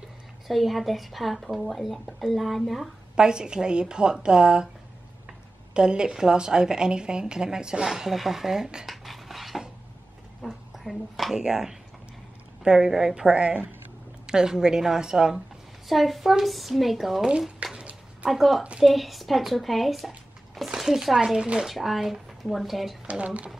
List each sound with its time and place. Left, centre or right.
0.5 s speech: centre
3.2 s a woman's voice: centre
5.8 s a woman's voice: right
8.8 s dog: centre
10.4 s a sound: centre
11.3 s a woman's voice: centre
15.9 s speech: centre
17.6 s a sound: right
18.3 s speech: centre
21.4 s a woman's voice: centre
21.6 s speech: centre
23.0 s speech: right